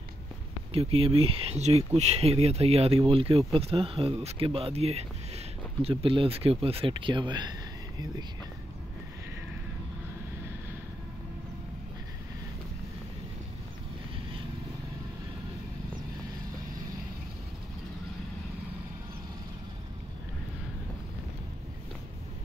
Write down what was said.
क्योंकि अभी जो कुछ एरिया था ये आधी वॉल के ऊपर था और उसके बाद ये जो पिलर्स के ऊपर सेट किया हुआ है, ये देखिए।